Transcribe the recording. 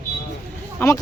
আমাকে।